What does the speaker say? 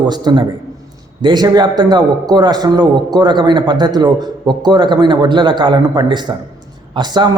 వస్తున్నవే. దేశవ్యాప్తంగా ఒక్కో రాష్ట్రంలో ఒక్కో రకమైన పద్ధతిలో ఒక్కో రకమైన వడ్ల రకాలను పండిస్తారు. అస్సాం.